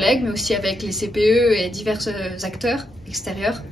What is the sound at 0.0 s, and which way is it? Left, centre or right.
A woman's voice, centre.